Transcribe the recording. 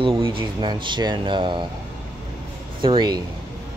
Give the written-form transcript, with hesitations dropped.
Luigi's Mansion 3.